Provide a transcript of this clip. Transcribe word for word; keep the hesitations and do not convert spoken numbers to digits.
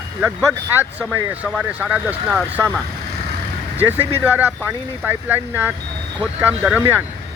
લગભગ આ જ સમયે સવારે સાડા દસના અરસામાં જેસીબી દ્વારા પાણીની પાઇપલાઇનના ખોદકામ દરમિયાન.